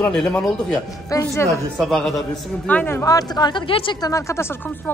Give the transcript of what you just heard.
Duran eleman olduk ya. Bence de. Dursunlar diyor, sabaha kadar diyor, sıkıntı yok. Aynen artık arkada gerçekten arkadaşlar.